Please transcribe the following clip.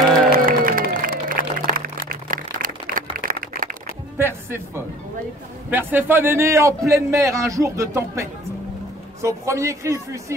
Perséphone. Perséphone est née en pleine mer un jour de tempête. Son premier cri fut si